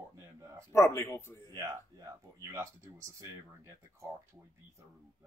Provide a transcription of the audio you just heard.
Named after you. Probably, hopefully. Yeah, but you'll have to do us a favour and get the Cork to Ibiza route.